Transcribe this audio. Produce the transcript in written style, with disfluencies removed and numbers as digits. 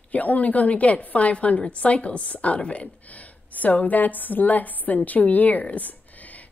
You're only going to get 500 cycles out of it. So that's less than 2 years.